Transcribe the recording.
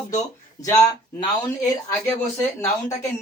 শব্দ যা নাউন এর আগে বসে নাউনটাকে।